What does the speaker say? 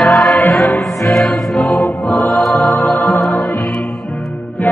Seus louvores.